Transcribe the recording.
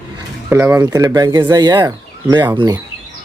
বললাম আমি তাহলে ব্যাংকে যাইয়া লইয়া হমনি।